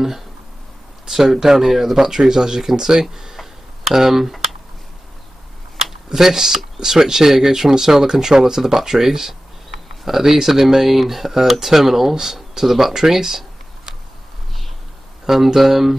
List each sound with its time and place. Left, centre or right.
1.0 s speech: centre
3.3 s tick: centre
6.0 s speech: centre
15.2 s speech: centre